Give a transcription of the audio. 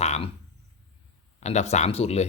3 อันดับ 3 สุดเลย